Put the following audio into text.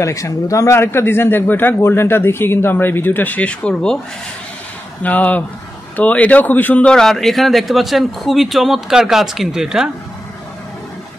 কালেকশানগুলো। তো আমরা আরেকটা ডিজাইন দেখবো, এটা গোল্ডেনটা দেখিয়ে কিন্তু আমরা এই ভিডিওটা শেষ করব। তো এটাও খুবই সুন্দর। আর এখানে দেখতে পাচ্ছেন খুবই চমৎকার কাজ কিন্তু এটা।